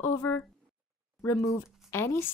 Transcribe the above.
Over, remove any